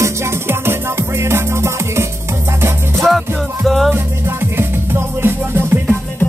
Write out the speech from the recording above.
Champion, we not afraid of nobody. Champion sound.